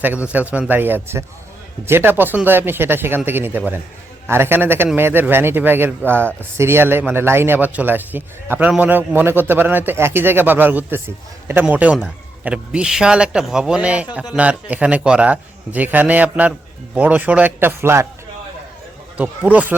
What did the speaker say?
একজন সেলসম্যান দাঁড়িয়ে আছে, যেটা পছন্দ হয় আপনি সেটা সেখান থেকে নিতে পারেন। আর এখানে দেখেন মেয়েদের ভ্যানিটি ব্যাগের সিরিয়ালে মানে লাইনে আবার চলে আসছি। আপনারা মনে মনে করতে পারেন হয়তো একই জায়গায় বারবার ঘুরতেছি, এটা মোটেও না। এটা বিশাল একটা ভবনে আপনার এখানে করা, যেখানে আপনার বড় সড়ো একটা ফ্ল্যাট, তো পুরো।